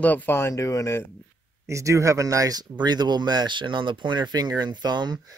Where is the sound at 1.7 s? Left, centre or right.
Right.